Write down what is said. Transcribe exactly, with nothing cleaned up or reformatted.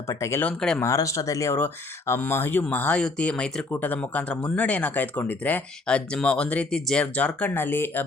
ಪಟ್ಟಾಗ ಎಲ್ಲೊಂದು ಕಡೆ ಮಹಾರಾಷ್ಟ್ರದಲ್ಲಿ ಅವರು ಮಹಯು ಮಹಾಯುತಿ ಮೈತ್ರಿಕೂಟದ ಮುಖಾಂತರ ಮುನ್ನಡೆಯನ್ನು ಕಾಯ್ದುಕೊಂಡಿದ್ರೆ, ಒಂದು ರೀತಿ ಜ ಜಾರ್ಖಂಡ್ನಲ್ಲಿ.